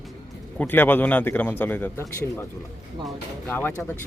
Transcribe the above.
कुठल्या बाजूने अतिक्रमण चालू आहे त्यात? दक्षिण बाजूला, गावाच्या दक्षिण.